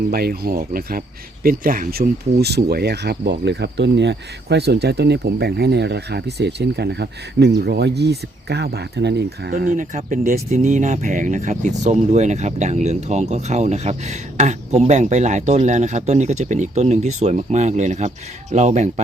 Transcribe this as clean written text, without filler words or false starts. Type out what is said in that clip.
ใบหอกนะครับ เป็นด่างชมพูสวยอะครับ บอกเลยครับต้นเนี้ยใครสนใจต้นนี้ผมแบ่งให้ในราคาพิเศษเช่นกันนะครับ 129 บาทเท่านั้นเองครับต้นนี้นะครับเป็นเดสตินีหน้าแผงนะครับ ติดส้มด้วยนะครับ ด่างเหลืองทองก็เข้านะครับอ่ะผมแบ่งไปหลายต้นแล้วนะครับ ต้นนี้ก็จะเป็นอีกต้นหนึ่งที่สวยมากๆเลยนะครับ เราแบ่งปัน